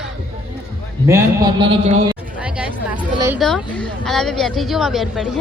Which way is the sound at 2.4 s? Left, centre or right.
Centre.